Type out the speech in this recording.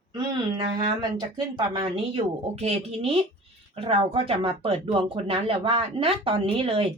นะคะมันจะขึ้นประมาณนี้อยู่ โอเค ทีนี้เราก็จะมาเปิดดวงคนนั้นแหละว่าณตอนนี้เลย